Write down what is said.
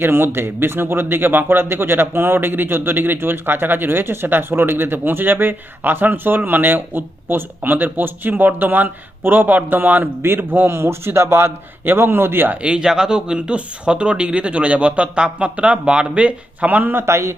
এর মধ্যে। বিষ্ণুপুরের দিকে, বাঁকুড়ার দিকেও যেটা 15 ডিগ্রি 14 ডিগ্রি চলছে কাছাকাছি রয়েছে, সেটা 16 ডিগ্রিতে পৌঁছে যাবে। আসানসোল মানে আমাদের পশ্চিম বর্ধমান, পূর্ব বর্ধমান, বীরভূম, মুর্শিদাবাদ এবং নদিয়া এই জায়গাতেও কিন্তু 17 ডিগ্রিতে চলে যাবে, অর্থাৎ তাপমাত্রা বাড়বে সামান্য। তাই।